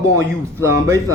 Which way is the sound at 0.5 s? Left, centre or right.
Centre.